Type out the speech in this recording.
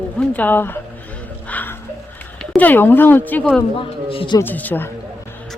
혼자 영상을 찍어요. 막 주저주저.